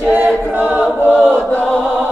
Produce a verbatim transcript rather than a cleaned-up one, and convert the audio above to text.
Щедро вода.